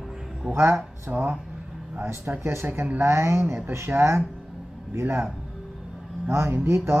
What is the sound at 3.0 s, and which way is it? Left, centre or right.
Speech, right.